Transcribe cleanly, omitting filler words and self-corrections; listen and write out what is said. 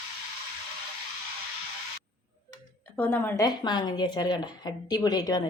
അപ്പോൾ നമ്മളുടെ മാങ്ങഞ്ചി അച്ചാർ കണ്ട അടിപൊളിയായിട്ട് വന്നു.